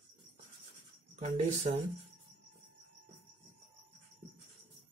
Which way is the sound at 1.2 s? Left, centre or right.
Right.